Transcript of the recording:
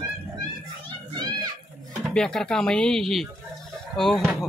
बेकार काम आहे ही. ओ हो हो.